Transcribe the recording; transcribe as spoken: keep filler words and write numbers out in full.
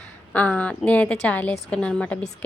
నేనైతే చాయ్ వేసుకున్నాను అనమాట. బిస్కెట్.